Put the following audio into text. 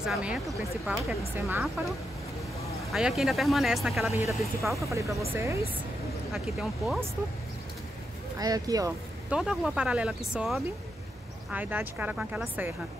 Cruzamento principal, que é com semáforo. Aí aqui ainda permanece naquela avenida principal que eu falei pra vocês. Aqui tem um posto. Aí aqui, ó, toda a rua paralela que sobe, aí dá de cara com aquela serra.